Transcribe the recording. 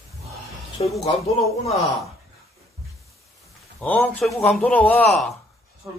철구 감 돌아오구나. 어? 철구 감 돌아와.